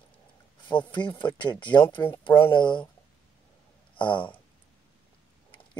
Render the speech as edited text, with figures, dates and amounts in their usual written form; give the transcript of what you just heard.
for people to jump in front of.